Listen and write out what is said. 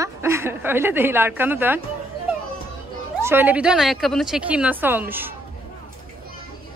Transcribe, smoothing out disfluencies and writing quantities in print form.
Öyle değil, arkanı dön. Şöyle bir dön, ayakkabını çekeyim nasıl olmuş.